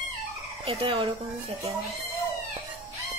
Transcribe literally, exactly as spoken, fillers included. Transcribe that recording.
এটা ওরকমই খেতে হয়।